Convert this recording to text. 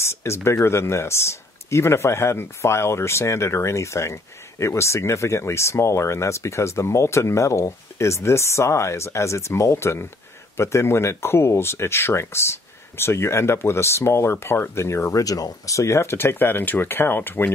Is bigger than this. Even if I hadn't filed or sanded or anything, it was significantly smaller, and that's because the molten metal is this size as it's molten, but then when it cools, it shrinks. So you end up with a smaller part than your original. So you have to take that into account when